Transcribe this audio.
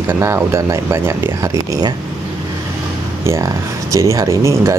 Karena udah naik banyak dia hari ini ya. Ya, jadi hari ini enggak.